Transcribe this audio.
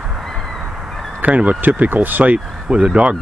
Kind of a typical site with a dog.